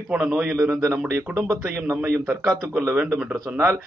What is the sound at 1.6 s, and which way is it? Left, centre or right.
Speech, right.